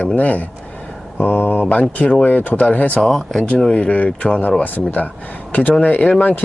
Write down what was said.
때문에 10,000km에 도달해서 엔진오일을 교환하러 왔습니다. 기존에 1만